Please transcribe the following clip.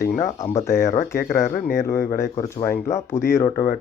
பார்த்தீங்கன்னா 55,000 ரூபா கேட்குறாரு. நேரில் போய் விலையை குறைச்சி வாங்கிக்கலாம். புதிய.